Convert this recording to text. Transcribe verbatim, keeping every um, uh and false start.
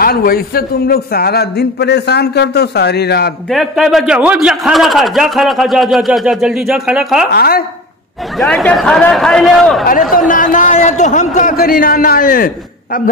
यार वैसे तुम लोग सारा दिन परेशान करते हो, सारी रात। देख कै बजे उठ जा, खाना खा, जा खाना खा, जा जा जा जा जल्दी जा खाना खा। आए? जाके खाना खाई ले। अरे तो नाना आए तो हम क्या करी, नाना आए अब।